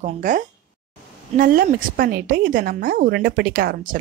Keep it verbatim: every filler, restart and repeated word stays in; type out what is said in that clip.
நல்லா மிக்ஸ் பண்ணிவிட்டு இதை நம்ம உருண்டை பிடிக்க ஆரம்பிச்சிடலாம்.